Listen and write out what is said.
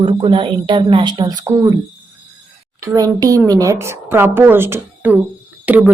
Gurukula International School. 20 minutes proposed to.